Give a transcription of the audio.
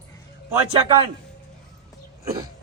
5 second.